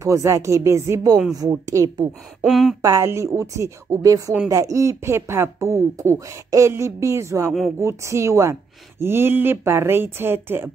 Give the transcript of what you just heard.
Zakhe bezibomvu tepu. Umbhali uthi ubefunda iphephabhuku elibizwa ngokuthiwa yi-Liberated.